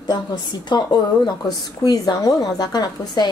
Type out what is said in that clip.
Donc citron oyo nako squeeze yango, nazalaka na posa.